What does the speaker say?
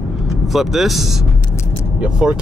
Flip this, you have 4K.